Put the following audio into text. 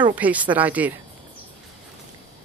Piece that I did.